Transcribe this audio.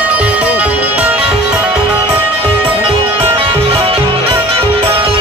(no speech)